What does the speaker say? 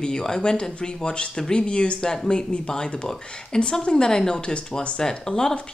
I went and rewatched the reviews that made me buy the book. And something that I noticed was that a lot of